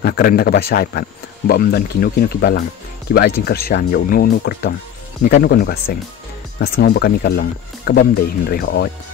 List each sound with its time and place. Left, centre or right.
0.0 s speech: left